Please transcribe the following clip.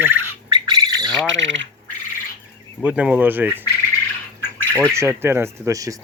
Гарні. Будемо ложити від 14 до 16.